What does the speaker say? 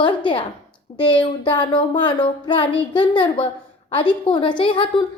वर द्या. देव, दानव, मानव, प्राणी, गंधर्व आदी कोणाच्याही हातून.